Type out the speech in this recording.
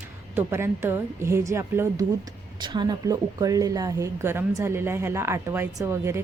तोपर्यंत हे जे आपलं दूध छान आपलं उकळलेलं आहे, गरम झालेलं आहे, ह्याला आटवायचं वगैरे.